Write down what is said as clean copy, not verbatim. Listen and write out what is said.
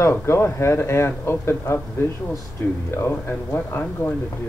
So go ahead and open up Visual Studio, and what I'm going to do